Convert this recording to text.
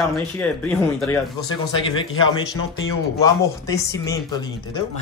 Realmente é bem ruim, tá ligado? Você consegue ver que realmente não tem o amortecimento ali, entendeu? Mas